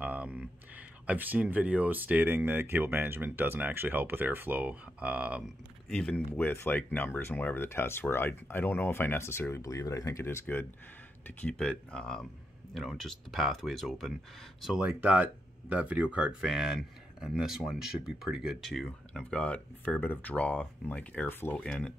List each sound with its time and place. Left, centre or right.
0.0 s speech: right
2.2 s speech: right
5.9 s speech: centre
6.3 s speech: left
9.5 s speech: left
10.4 s speech: left
11.5 s speech: centre
12.7 s speech: centre
15.0 s speech: right
16.3 s speech: centre
18.6 s speech: centre; by 19.9 s left
20.0 s speech: left
21.3 s speech: left
21.6 s speech: centre